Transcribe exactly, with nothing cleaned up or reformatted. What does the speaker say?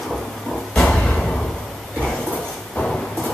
(no speech)